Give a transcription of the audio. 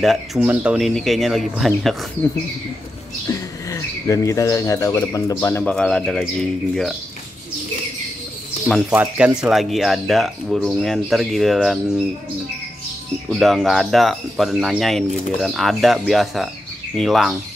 Cuman tahun ini kayaknya lagi banyak. Dan kita nggak tahu ke depan-depannya bakal ada lagi nggak. Manfaatkan selagi ada burungnya, ntar giliran udah nggak ada pada nanyain, giliran ada biasa ngilang.